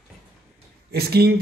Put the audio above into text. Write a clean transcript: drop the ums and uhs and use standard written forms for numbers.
Es ging